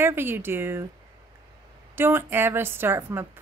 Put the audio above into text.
Whatever you do, don't ever start from a